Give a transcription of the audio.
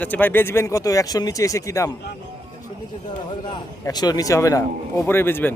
আচ্ছা ভাই, বেচবেন কত? 100-র নিচে এসে কি দাম? 100-র নিচে হবে না, ওপরে বেচবেন।